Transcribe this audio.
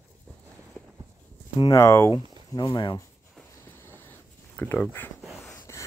No. No, ma'am. Good dogs.